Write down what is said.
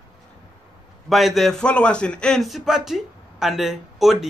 by the followers in ANC party and the ODM.